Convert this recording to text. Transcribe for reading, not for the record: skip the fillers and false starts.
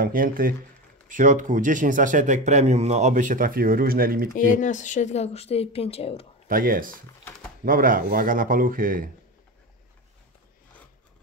Zamknięty. W środku 10 saszetek premium, no oby się trafiły różne limitki. Jedna saszetka kosztuje 5 euro. Tak jest. Dobra, uwaga na paluchy.